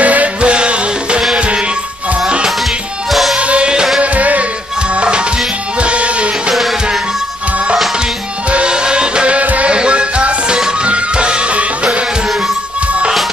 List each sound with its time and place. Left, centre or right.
0.0 s music: right
3.1 s music: centre
3.3 s music: right
4.0 s music: right
5.8 s music: right
8.5 s music: right